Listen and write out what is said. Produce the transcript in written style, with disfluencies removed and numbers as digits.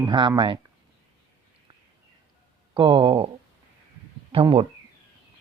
หาใหม่ ก็ ทั้งหมด